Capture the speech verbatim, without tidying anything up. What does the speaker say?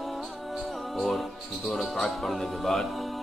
और दो रकात पढ़ने के बाद।